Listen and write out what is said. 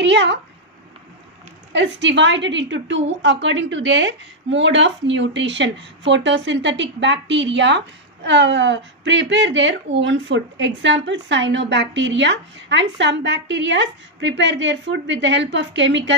Bacteria is divided into two according to their mode of nutrition. Photosynthetic bacteria prepare their own food. Example, cyanobacteria. And some bacteria prepare their food with the help of chemical.